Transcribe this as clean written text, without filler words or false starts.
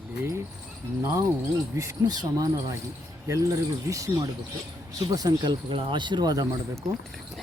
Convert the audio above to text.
ನಾವು ವಿಷ್ಣು ಸಮಾನರಾಗಿ ಎಲ್ಲರಿಗೂ ವಿಶ್ ಮಾಡಬೇಕು, ಶುಭ ಸಂಕಲ್ಪಗಳ ಆಶೀರ್ವಾದ ಮಾಡಬೇಕು.